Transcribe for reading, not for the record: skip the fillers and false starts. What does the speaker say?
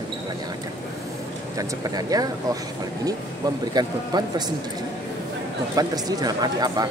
Hafalan yang ada. Dan sebenarnya hafalan ini memberikan beban tersendiri. Beban tersendiri dalam arti apa?